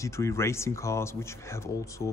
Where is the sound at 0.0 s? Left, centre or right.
Centre.